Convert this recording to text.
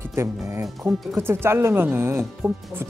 때문에 코 끝을 자르면은 코.